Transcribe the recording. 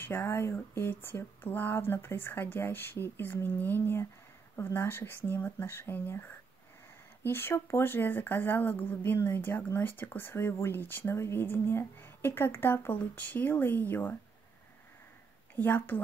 Ощущаю эти плавно происходящие изменения в наших с ним отношениях. Еще позже я заказала глубинную диагностику своего личного видения, и когда получила ее, я